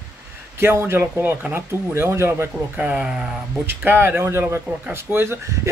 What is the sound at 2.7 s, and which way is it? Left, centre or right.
Speech, centre.